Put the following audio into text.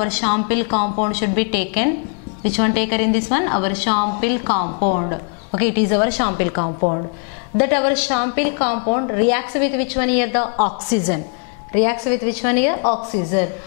Our Shampil compound should be taken. Which one taken in this one? Our Shampil compound. Okay, it is our Shampil compound. That our Shampil compound reacts with which one here? The oxygen. Reacts with which one here? Oxygen.